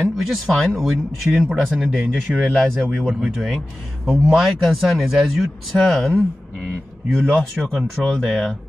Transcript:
Which is fine. She didn't put us in danger. She realized that what we're doing. But my concern is, as you turn, you lost your control there.